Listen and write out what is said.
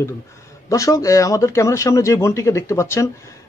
দর্শক, আমাদের ক্যামেরার সামনে যে বোনটিকে দেখতে পাচ্ছেন,